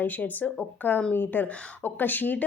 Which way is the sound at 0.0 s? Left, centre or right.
Left.